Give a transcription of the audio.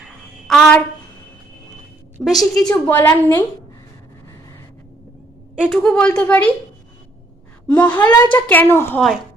আর বেশি কিছু বলার নেই, এটুকু বলতে পারি মহালয়াটা কেন হয়।